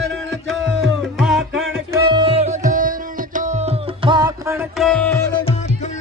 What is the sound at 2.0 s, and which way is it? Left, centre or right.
Music, centre.